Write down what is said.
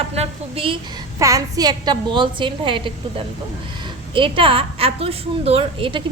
আপনার খুবই ফ্যান্সি একটা বল চেন। ভাই, এটা একটু দেন তো। এটা এত সুন্দর, এটা কি?